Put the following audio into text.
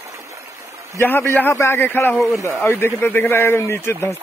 यहाँ पे आके खड़ा हो, अभी देखना देखना एकदम नीचे धस।